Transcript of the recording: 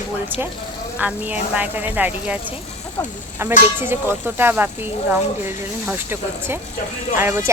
বলছে। আমি আর মা এখানে দাঁড়িয়ে আছি। আমরা দেখছি যে কতটা বাপি রং ঢেলে ঢেলে নষ্ট করছে। আর বলছে।